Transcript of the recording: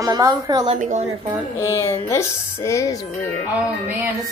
My mom couldn't let me go on her phone, and this is weird. Oh man, this.